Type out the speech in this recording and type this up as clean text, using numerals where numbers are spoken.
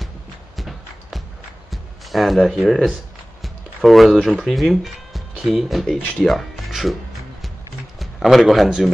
And here it is. Full resolution preview, key, and HDR. True. I'm going to go ahead and zoom